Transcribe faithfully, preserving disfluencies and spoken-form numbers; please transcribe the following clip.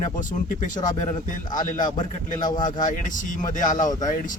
महिन्यापासून टिपेश्वर अभयारण्यातील आलेला भरकटलेला वाघ हा एडशीमध्ये आला होता. एडशी.